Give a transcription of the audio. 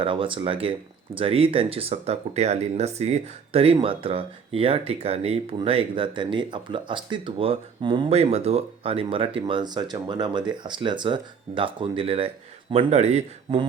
करावंच लागेल. जरी त्यांची सत्ता कुठे आली नसली तरी मात्र या ठिकाणी पुन्हा एकदा त्यांनी आपलं अस्तित्व मुंबईमध्ये आणि मराठी माणसाच्या मनामध्ये असल्याचं दाखवून दिलेलं आहे. मंडळी.